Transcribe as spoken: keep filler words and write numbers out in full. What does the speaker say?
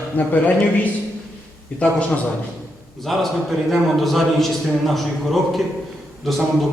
На передню вісь і також на задню. Зараз ми перейдемо до задньої частини нашої коробки, до самоблокування.